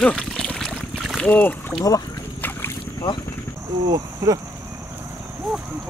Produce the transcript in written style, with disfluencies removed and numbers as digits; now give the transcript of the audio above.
Oh, kum tho ba. Ha? Oh,